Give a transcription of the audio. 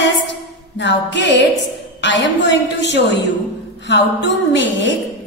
Now kids, I am going to show you how to make